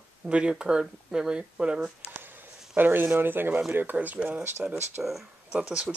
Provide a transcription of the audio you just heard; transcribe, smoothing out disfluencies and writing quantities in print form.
Video card memory, whatever. I don't really know anything about video cards, to be honest. I just thought this would